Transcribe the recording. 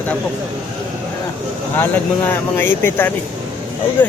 Tapok. Halag mga ipit ani. Okay.